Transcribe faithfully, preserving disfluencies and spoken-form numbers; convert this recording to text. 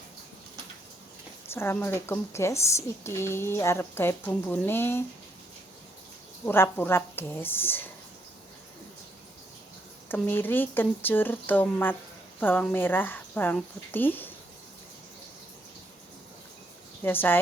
Assalamualaikum, guys, iki arep gawe bumbune urap-urap, guys. Kemiri, kencur, tomat, bawang merah, bawang putih. Biasa.